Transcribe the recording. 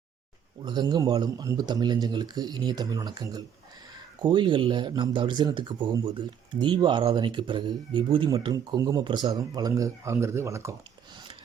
உலகெங்கும் வாழும் அன்பு தமிழஞ்சங்களுக்கு இனிய தமிழ் வணக்கங்கள். கோயில்களில் நாம் தரிசனத்துக்கு போகும்போது தீப ஆராதனைக்கு பிறகு விபூதி மற்றும் குங்கும பிரசாதம் வாங்குறது வழக்கம்.